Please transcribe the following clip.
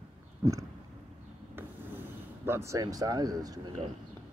About the same size as Jamaica.